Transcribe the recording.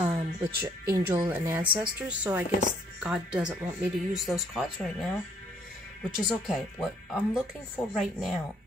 Which angel and ancestors. So I guess God doesn't want me to use those cards right now, which is okay. What I'm looking for right now